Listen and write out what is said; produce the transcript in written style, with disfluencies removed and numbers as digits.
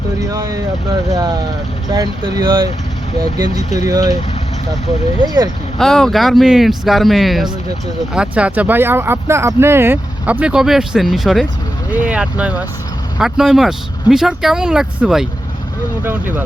তৈরি হয় আপনার, প্যান্ট তৈরি হয়, গেঞ্জি তৈরি হয়, তারপরে এই আর কি। ও, গার্মেন্টস গার্মেন্টস। Garments জাতীয় যত। আচ্ছা আচ্ছা ভাই, আপনি কবে আসছেন মিশরে? এই 8-9 মাস। 8-9 মাস। মিশর কেমন লাগছে ভাই? এই মোটামুটি ভালো।